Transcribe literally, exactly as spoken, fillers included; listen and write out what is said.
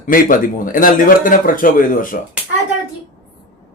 May പതിമൂന്ന്. എന്നാൽ നിവർത്തന പ്രക്ഷോഭം ഏത് വർഷമാണ്? ആയിരത്തി തൊള്ളായിരത്തി.